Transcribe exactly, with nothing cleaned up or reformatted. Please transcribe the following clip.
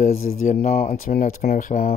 العزيز ديالنا، نتمنى تكونوا بخير.